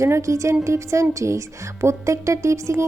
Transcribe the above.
জন্য kitchen tips and tricks, প্রত্যেকটা টিপসই।